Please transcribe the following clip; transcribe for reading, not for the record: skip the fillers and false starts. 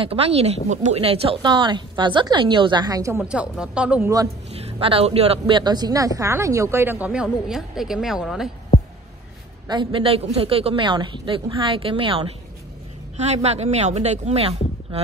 Các bác nhìn này, một bụi này chậu to này và rất là nhiều giả hành trong một chậu, nó to đùng luôn. Và điều đặc biệt đó chính là khá là nhiều cây đang có mèo nụ nhá. Đây cái mèo của nó đây. Đây, bên đây cũng thấy cây có mèo này, đây cũng hai cái mèo này. Hai ba cái mèo, bên đây cũng mèo. Đấy.